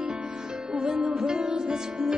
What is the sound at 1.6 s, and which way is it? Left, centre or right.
Music, right.